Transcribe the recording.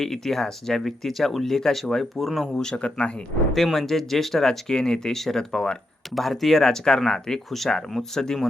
इतिहास ज्या व्यक्तीच्या उल्लेखाशिवाय पूर्ण होऊ शकत नाही, ते म्हणजे ज्येष्ठ राजकीय नेते शरद पवार. भारतीय राजकारणात एक हुशार मुत्सद्दी म्हणून.